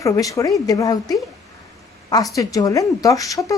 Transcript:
প্রবেশ করেই দেবহূতি আশ্চর্য হলেন। 10 শত